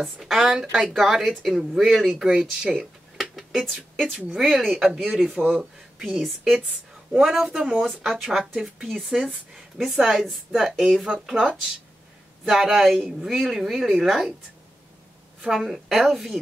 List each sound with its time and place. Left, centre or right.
0.0 s a woman's voice: centre
2.7 s a sound: centre
3.6 s a woman's voice: centre
5.9 s a woman's voice: centre
12.4 s speech: centre
15.4 s a woman's voice: centre